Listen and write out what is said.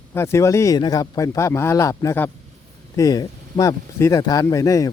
พระศิวลีนะครับเป็นพระมหาลาภนะครับ ที่มาศรีสถานไว้ใน